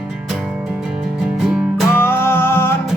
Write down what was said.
หยุดก่อน